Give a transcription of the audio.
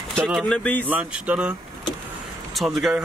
Chicken nibbies. Lunch, dinner. Time to go.